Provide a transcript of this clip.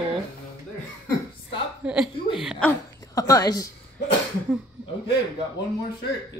Stop doing that. Oh my gosh. Okay, we got one more shirt.